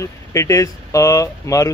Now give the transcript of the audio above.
It is a Maruti.